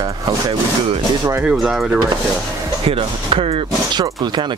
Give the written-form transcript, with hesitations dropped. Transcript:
Okay, we good. This right here was already right there. Hit a curb, truck was kind of